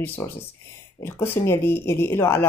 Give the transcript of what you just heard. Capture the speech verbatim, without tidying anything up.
Resources، القسم يلي يلي له علاقة.